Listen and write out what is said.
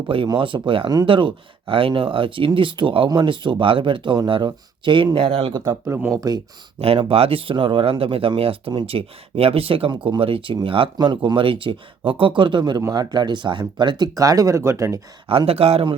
పోయి మోసపోయి అందరూ ఆయన నిందిస్తూ అవమానిస్తూ బాధ పెడుతూ ఉన్నారు. చేయని నేరాలకు తప్పులు మోపి ఆయన బాధిస్తున్నారు. వారందరి మీద మీ హస్తముంచి మీ అభిషేకం కుమ్మరించి మీ ఆత్మను కుమ్మరించి ఒక్కొక్కరితో మీరు మాట్లాడి సహాయం ప్రతి కాడి విరగొట్టండి. అంధకారంలో.